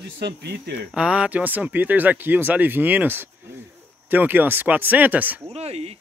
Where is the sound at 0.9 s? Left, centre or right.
Centre.